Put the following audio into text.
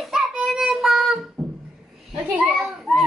Step in it, Mom. Okay, here.